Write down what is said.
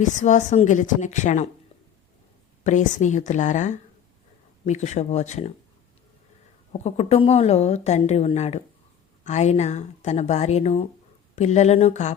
విశ్వాసం గెలిచిన క్షణం. ప్రియ స్నేహితులారా, మీకు శుభవచనం. ఒక కుటుంబంలో తండ్రి ఉన్నాడు. ఆయన తన భార్యను పిల్లలను.